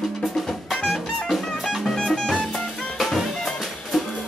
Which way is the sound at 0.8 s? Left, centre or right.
Centre.